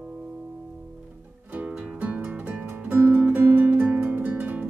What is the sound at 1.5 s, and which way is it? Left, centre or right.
Music, right.